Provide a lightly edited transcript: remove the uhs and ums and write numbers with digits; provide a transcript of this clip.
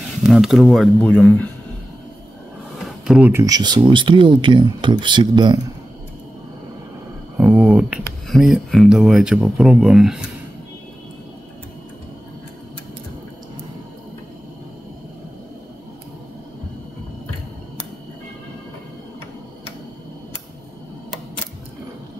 Открывать будем против часовой стрелки, как всегда. Вот. И давайте попробуем.